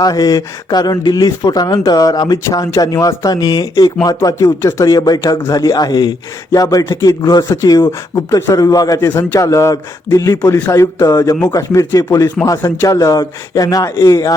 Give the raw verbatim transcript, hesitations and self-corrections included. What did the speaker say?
आहे, कारण दिल्ली स्फोटानंतर अमित शहांच्या निवासस्थानी एक महत्त्वाची उच्चस्तरीय बैठक झाली आहे. या बैठकीत गृहसचिव, गुप्तचर विभागाचे संचालक, दिल्ली पोलीस आयुक्त, जम्मू काश्मीरचे पोलीस महासंचालक, N I A.